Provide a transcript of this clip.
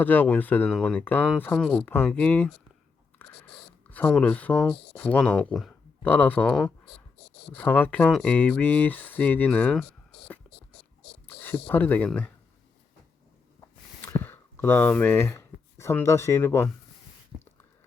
차지하고 있어야 되는 거니까 3 곱하기 3으로 해서 9가 나오고, 따라서 사각형 ABCD는 18이 되겠네. 그 다음에 3-1번.